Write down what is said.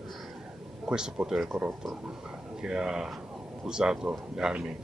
Questo potere corrotto che ha usato le armi.